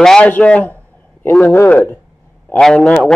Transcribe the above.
Elijah in the Hood out of